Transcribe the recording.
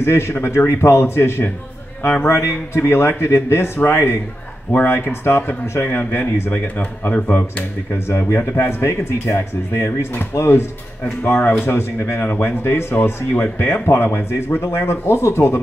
Musician, I'm a dirty politician. I'm running to be elected in this riding where I can stop them from shutting down venues if I get enough other folks in, because we have to pass vacancy taxes. They recently closed a bar I was hosting an event on a Wednesday, so I'll see you at Bampot on Wednesdays, where the landlord also told them